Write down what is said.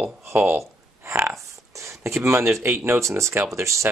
Whole, half. Now keep in mind there's 8 notes in the scale, but there's